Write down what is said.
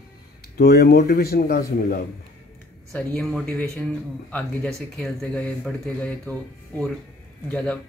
तो ये मोटिवेशन कहाँ से मिला आपको? सर ये मोटिवेशन आगे जैसे खेलते गए, बढ़ते गए तो और ज़्यादा।